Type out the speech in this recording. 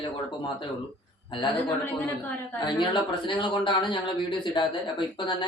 കുഴപ്പം മാത്രമേ ഉള്ളൂ, അല്ലാതെ കുഴപ്പമൊന്നുമില്ല. ഇങ്ങനെയുള്ള പ്രശ്നങ്ങൾ കൊണ്ടാണ് ഞങ്ങൾ വീഡിയോസ് ഇടാത്തത്. അപ്പൊ ഇപ്പൊ തന്നെ.